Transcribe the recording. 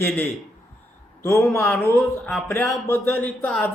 गेले. तो माणूस आपल्याबद्दल इतका.